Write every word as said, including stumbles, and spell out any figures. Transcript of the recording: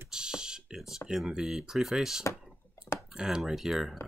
It's in the preface, and right here.